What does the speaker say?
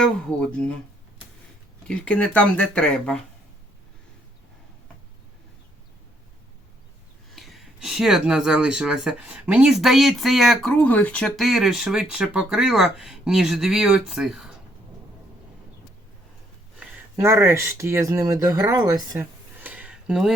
Завгодно. Тільки не там, де треба. Ще одна залишилася. Мені здається, я круглих чотири швидше покрила, ніж дві оцих. Нарешті я з ними догралася. Ну і